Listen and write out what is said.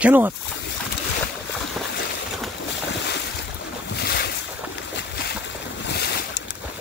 Kennel up.